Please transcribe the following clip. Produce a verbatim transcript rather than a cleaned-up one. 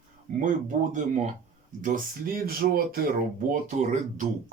Ми будемо досліджувати роботу редуктору.